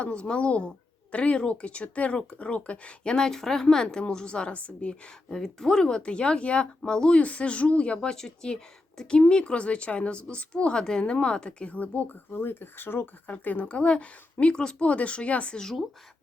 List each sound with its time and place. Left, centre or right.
0.0 s a woman's voice: left
5.3 s a woman's voice: centre
8.1 s a woman's voice: centre; by 13.1 s left
13.2 s a woman's voice: left; by 14.8 s centre
14.8 s a woman's voice: left
15.5 s speech: centre